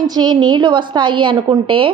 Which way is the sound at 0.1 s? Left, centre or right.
Centre.